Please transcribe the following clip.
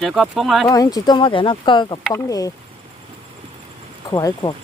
Poob yeej tsis tuaj muab cov no kaw kom poob li. Khuam khuam.